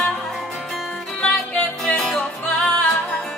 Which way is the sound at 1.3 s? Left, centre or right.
Left.